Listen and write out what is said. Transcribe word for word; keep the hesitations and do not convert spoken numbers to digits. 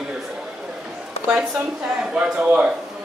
Here for? Quite some time. Quite a while.